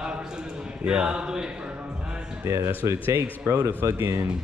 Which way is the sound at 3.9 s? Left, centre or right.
Right.